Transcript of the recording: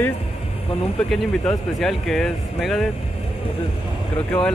Con un pequeño invitado especial que es Megadeth. Entonces creo que vale.